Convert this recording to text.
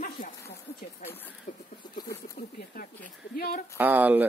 Masz jabłko, uciekaj. Kupię takie. Bior. Ale.